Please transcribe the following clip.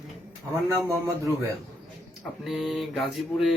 আমার নাম মোহাম্মদ রুবেল। আপনি গাজীপুরে।